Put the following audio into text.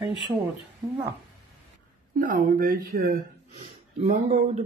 Geen soort. Nou, een beetje mango.